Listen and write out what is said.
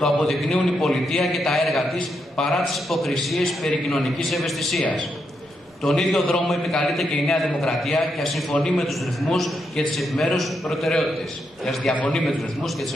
Το αποδεικνύουν η πολιτεία και τα έργα της παρά τις υποκρισίες περί κοινωνικής ευαισθησίας. Τον ίδιο δρόμο επικαλείται και η Νέα Δημοκρατία και ας συμφωνεί με τους ρυθμούς και τις επιμέρους προτεραιότητες. Και ας διαφωνεί με τους ρυθμούς και τις